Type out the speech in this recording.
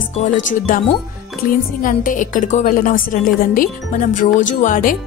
చేసుకోవాలో చూద్దాము. క్లీన్సింగ్ అంటే ఎక్కడికో వెళ్ళనవసరం లేదండి. మనం రోజు వాడే